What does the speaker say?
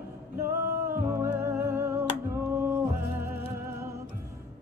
Noel, Noel.